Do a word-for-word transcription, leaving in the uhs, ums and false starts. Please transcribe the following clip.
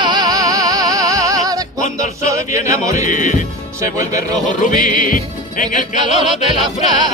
Cuando el sol viene a morir, se vuelve rojo rubí en el calor de la.